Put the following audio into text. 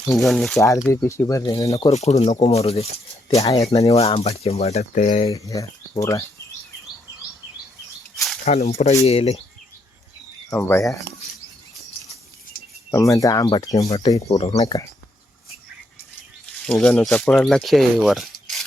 गणूची अर्धी पिशी भरली ना, नको खुडू नको, मरू दे. ते आहेत ना निवळ आंबाट चिंबाट ते ह्या पुरा खालून पुरा येईल आंबा ह्या. पण म्हणते आंबाट चिंबाट आहे पुरं नाही का. गणूचा पुरा लक्ष आहे वर.